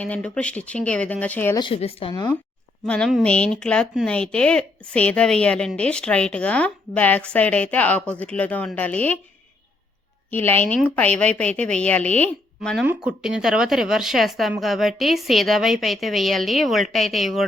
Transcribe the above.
ఏంటంటే ఇప్పుడు స్టిచ్చింగ్ ఏ విధంగా చేయాలో చూపిస్తాను. మనం మెయిన్ క్లాత్ అయితే సీదా వేయాలండి స్ట్రైట్గా. బ్యాక్ సైడ్ అయితే ఆపోజిట్లో ఉండాలి. ఈ లైనింగ్ పై వైపు అయితే వేయాలి. మనం కుట్టిన తర్వాత రివర్స్ చేస్తాము కాబట్టి సీదా వైపు అయితే వేయాలి, ఉల్టా అయితే వేయకూడదు.